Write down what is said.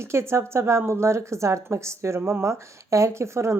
İlk etapta ben bunları kızartmak istiyorum ama eğer ki fırında